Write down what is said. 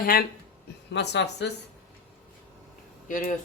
Hem masrafsız. Görüyorsunuz.